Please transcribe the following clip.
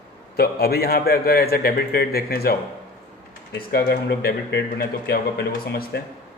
तो अभी यहाँ पे अगर as a debit credit देखने जाओ, इसका अगर हम लोग डेबिट क्रेडिट बनाए तो क्या होगा पहले वो समझते हैं।